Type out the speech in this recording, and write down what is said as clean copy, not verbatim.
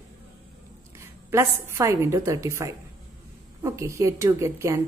Plus 5 into 35. Okay, here 2 get cancelled.